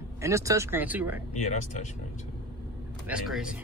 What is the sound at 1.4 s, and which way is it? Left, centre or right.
Speech, left.